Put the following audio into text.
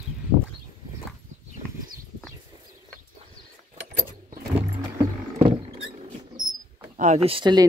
Oh, dit is de